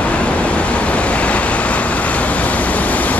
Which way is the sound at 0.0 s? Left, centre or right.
Left.